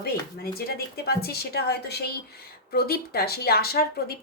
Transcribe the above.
মানে যেটা দেখতে পাচ্ছি সেটা হয়তো সেই প্রদীপটা, সেই আশার প্রদীপ।